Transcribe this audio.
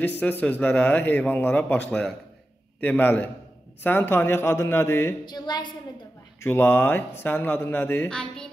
İngiliscə sözlərə, heyvanlara başlayaq. Deməli, sənin tanıyaq adın nədir? Gülay Səmədova. Gülay, sənin adın nədir? Albina.